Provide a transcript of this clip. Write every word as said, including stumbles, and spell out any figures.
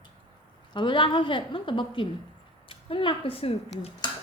แต่เวลาเขาเฮ็ดมันก็บ่กิน มันมักไปซื้อกิน